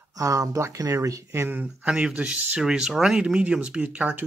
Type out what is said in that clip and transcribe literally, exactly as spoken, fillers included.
um, Black Canary in any of the series or any of the mediums, be it cartoon.